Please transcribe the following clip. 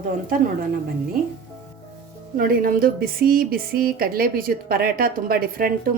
ಅಂತ ನೋಡೋಣ ಬನ್ನಿ. ನೋಡಿ, ನಮ್ಮದು ಬಿಸಿ ಬಿಸಿ ಕಡಲೆ ಬೀಜದ ಪರಾಟ ತುಂಬ ಡಿಫ್ರೆಂಟು.